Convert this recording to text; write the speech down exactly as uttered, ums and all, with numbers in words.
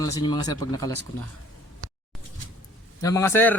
Sa inyo mga sir pag nakalas ko na. Yan mga sir.